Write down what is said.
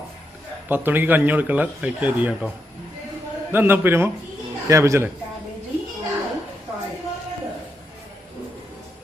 10 മണിക്ക് കഞ്ഞി കൊടുക്കുള്ള കഴിക്കുക അരിയാ കേട്ടോ. ഇതെന്താ പെരുമ? ക്യാബേജ് അല്ലേ?